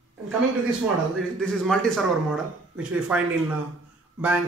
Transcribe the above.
And coming to this model, this is multi-server model, which we find in banks.